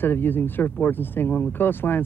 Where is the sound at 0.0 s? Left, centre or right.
Left.